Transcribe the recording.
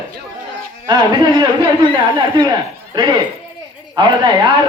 Whistle whistle whistle அடிச்சு விடுங்க அண்ணா, அடிச்சு விடுங்க. ரெடி, அவ்வளவுதான். யார்?